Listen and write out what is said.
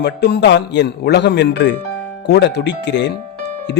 மட்டும்தான் என் உலகம் என்று கூட துடிக்கிறேன். இது.